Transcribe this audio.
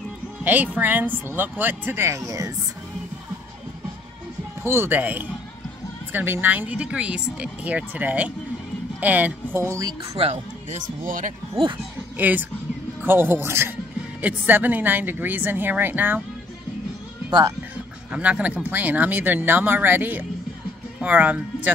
Hey friends, look what today is. Pool day. It's going to be 90 degrees here today. And holy crow, this water is cold. It's 79 degrees in here right now, but I'm not going to complain. I'm either numb already or I'm just